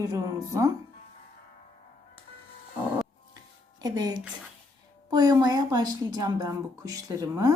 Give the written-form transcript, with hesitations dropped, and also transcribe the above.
Kuyruğumuzun. Evet. Boyamaya başlayacağım ben bu kuşlarımı.